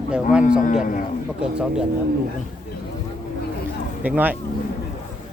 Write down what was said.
เดี๋ยวประมาณ2 เดือนนะครับบ่เกิน2 เดือนครับลูกมัน เด็กน้อย